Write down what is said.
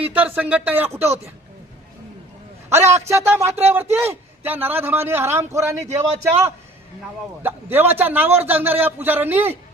इतर संघटना या कुठे होत्या? अरे, अक्षता मात्रेवरती त्या नराधमानी, हरामखोरांनी, देवाच्या नावावर जगणाऱ्या या पुजाऱ्यांनी.